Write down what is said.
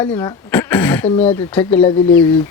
आली ना, आता मी आता ठेकेला दिली.